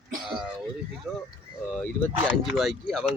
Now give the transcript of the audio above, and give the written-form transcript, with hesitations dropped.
ஒரு கிலோ 25 ரூபாய்க்கு அவங்க.